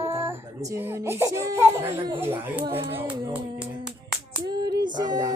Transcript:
祝你 นั่นคือหลายแต่ไม่ออกนอกใช่ไหม 祝你生。